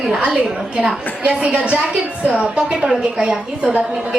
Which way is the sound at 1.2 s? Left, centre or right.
Right.